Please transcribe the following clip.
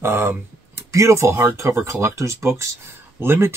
Beautiful hardcover collector's books. Limited.